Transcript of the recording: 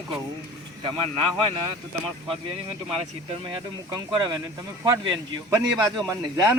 કહું, તમારે ના હોય ને તો તમારે ફોદ વેની હોય ને તો મારા ખેતરમાં હેડો, હું કંકોરા વેને, તમે ફોદ વેન જ્યો. પણ એ બાજુ મને નહીં જવાનું.